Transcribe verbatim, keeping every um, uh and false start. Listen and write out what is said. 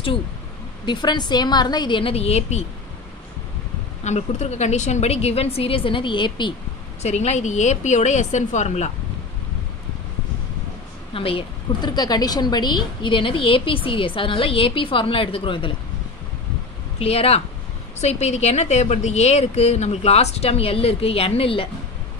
Two difference சேமாக இருந்தால் இது என்னது? ஏபி. நம்மளுக்கு கொடுத்துருக்க கண்டிஷன் படி கிவன் சீரியஸ் என்னது? ஏபி. சரிங்களா? இது ஏபியோட எஸ்என் ஃபார்முலா. நம்ம கொடுத்துருக்க கண்டிஷன் படி இது என்னது? AB serious. அதனால ஏபி ஃபார்முலா எடுத்துக்கிறோம் இதில். கிளியரா? ஸோ இப்போ இதுக்கு என்ன தேவைப்படுது? ஏ இருக்குது, நம்மளுக்கு last term L இருக்குது, என் இல்லை.